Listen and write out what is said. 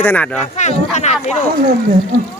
ถนัดเหรอ ข้างหนูถนัดสิลูก